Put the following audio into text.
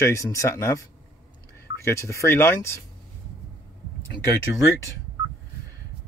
Show you some sat nav. If you go to the three lines and go to route,